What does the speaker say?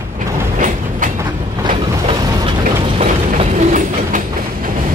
(no speech)